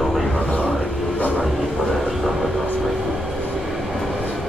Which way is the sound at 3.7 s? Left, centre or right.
Centre.